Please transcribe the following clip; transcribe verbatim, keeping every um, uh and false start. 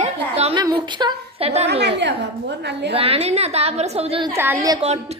ତମେ ମୁଖ୍ୟ ସେଟା ନୁହେଁ, ରାଣୀ ନା। ତାପରେ ସବୁ ଯୋଉ ଚାଲେ।